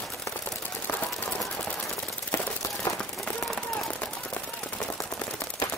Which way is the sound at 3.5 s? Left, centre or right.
Centre.